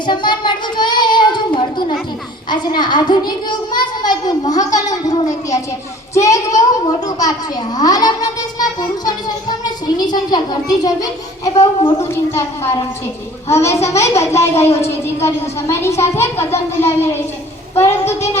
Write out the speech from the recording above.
સન્માન મળવું જોઈએ એ હજુ મળતું નથી. આજના આધુનિક યુગમાં સમાજનું મહાકલંક ભ્રૂણ હત્યા છે, જે એક બહુ મોટું પાપ છે. હાલ આપણા દેશમાં પુરુષોની સરખામણીએ સ્ત્રીની સંખ્યા ઘટતી જવી એ બહુ મોટું ચિંતાનું કારણ છે. હવે સમય બદલાઈ ગયો છે. દીકરીઓ સમયની સાથે કદમ મિલાવી રહી છે, પરંતુ તેના